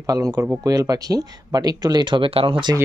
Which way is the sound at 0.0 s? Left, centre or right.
Right.